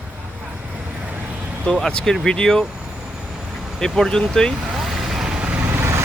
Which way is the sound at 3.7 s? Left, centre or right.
Centre.